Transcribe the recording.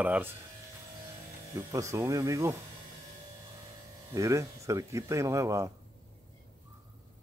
Pararse. ¿Qué pasó, mi amigo? Mire, cerquita y no se va.